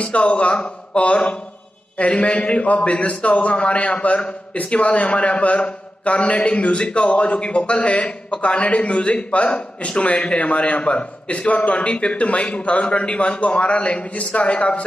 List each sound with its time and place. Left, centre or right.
0.0 s a man's voice: left